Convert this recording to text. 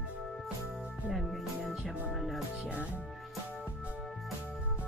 Yan, ganyan siya mga loves yan.